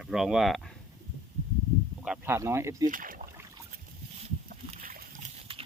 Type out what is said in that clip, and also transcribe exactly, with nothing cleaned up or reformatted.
รับรองว่า โอกาสพลาดน้อย FC.